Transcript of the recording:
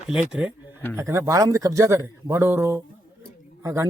ಇಲ್ಲಿ ಐತ್ರಿ. ಯಾಕಂದ್ರೆ ಭಾಳ ಮಂದಿ ಕಬ್ಜಾ ಅದಾರ ರೀ, ಬಡವರು ಗಂಡ.